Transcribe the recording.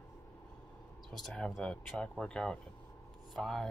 Supposed to have the track workout at 5.